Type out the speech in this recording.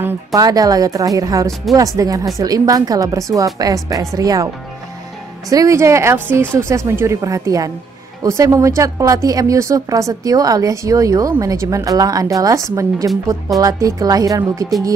Pada laga terakhir harus puas dengan hasil imbang kala bersua PSPS Riau. Sriwijaya FC sukses mencuri perhatian. Usai memecat pelatih M. Yusuf Prasetyo alias Yoyo, manajemen Elang Andalas menjemput pelatih kelahiran Bukit Tinggi.